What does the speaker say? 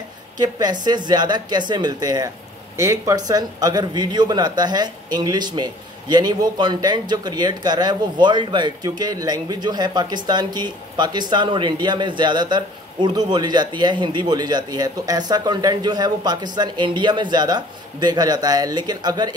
कि पैसे ज़्यादा कैसे मिलते हैं। एक पर्सन अगर वीडियो बनाता है इंग्लिश में, यानी वो कंटेंट जो क्रिएट कर रहा है वो वर्ल्ड वाइड, क्योंकि लैंग्वेज जो है पाकिस्तान की, पाकिस्तान और इंडिया में ज़्यादातर उर्दू बोली जाती है, हिंदी बोली जाती है, तो ऐसा कंटेंट जो है वो पाकिस्तान इंडिया में ज़्यादा देखा जाता है। लेकिन अगर